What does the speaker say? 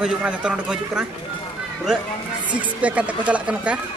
ᱦᱤᱡᱩᱜ ᱠᱟᱱᱟ, ᱡᱚᱛᱚ ᱱᱚᱰᱮ ᱠᱚ ᱦᱤᱡᱩᱜ ᱠᱟᱱᱟ, ᱯᱩᱨᱟᱹ ᱥᱤᱠᱥ ᱯᱮᱠ ᱠᱟᱛᱮ ᱠᱚ ᱪᱟᱞᱟᱜ ᱠᱟᱱᱟ ᱱᱚᱝᱠᱟ᱾